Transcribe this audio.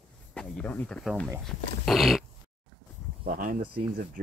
No, you don't need to film me. Behind the scenes of